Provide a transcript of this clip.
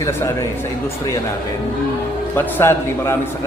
Sila sa ano eh, sa industriya natin. But sadly, marami sa